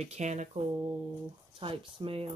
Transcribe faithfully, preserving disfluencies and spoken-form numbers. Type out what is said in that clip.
Mechanical type smell.